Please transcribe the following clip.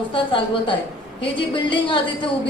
संस्था चालवत आहे. हे जी बिल्डिंग आज इथे उभी.